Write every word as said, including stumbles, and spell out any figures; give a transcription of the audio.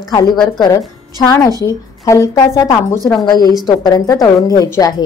खालीवर करत छान अशी हलकासा तांबूस रंग येईस तोपर्यंत तळून घ्यायची आहे.